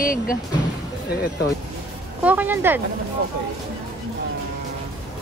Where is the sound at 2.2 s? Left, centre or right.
Centre.